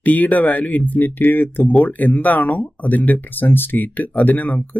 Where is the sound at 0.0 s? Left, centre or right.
Left.